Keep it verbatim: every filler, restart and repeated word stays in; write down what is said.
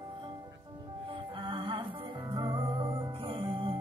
I have been broken.